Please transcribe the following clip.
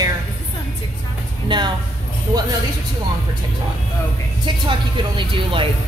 Is this on TikTok? No. Well, no, these are too long for TikTok. Oh, okay. TikTok, you could only do like